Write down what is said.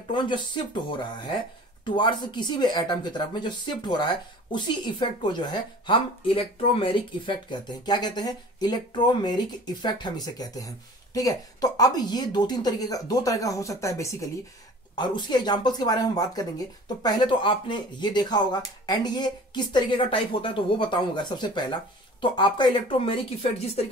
Electron जो shift हो रहा है टुवर्ड्स किसी भी एटम की तरफ में जो शिफ्ट हो रहा है, उसी इफेक्ट को जो है हम इलेक्ट्रोमेरिक इफेक्ट कहते हैं। क्या कहते हैं? इलेक्ट्रोमेरिक इफेक्ट हम इसे कहते हैं। ठीक है, तो अब ये दो तरह का हो सकता है बेसिकली, और उसके एग्जांपल्स के बारे में हम बात करेंगे। तो पहले तो आपने ये देखा होगा, एंड ये किस तरीके का टाइप होता है तो वो बताऊंगा। सबसे पहला तो आपका इलेक्ट्रोमेरिक इफेक्ट जिस तरीके